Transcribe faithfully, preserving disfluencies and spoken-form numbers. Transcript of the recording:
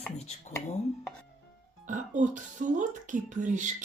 Часничком. А от солодкі пиріжки.